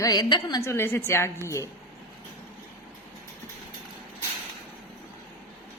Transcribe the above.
এর দেখো না চলে এসেছে আগিয়ে।